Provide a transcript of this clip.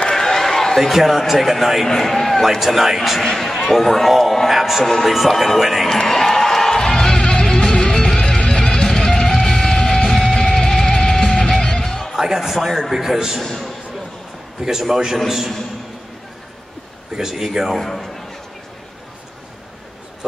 They cannot take a night like tonight where we're all absolutely fucking winning. I got fired because emotions, because ego.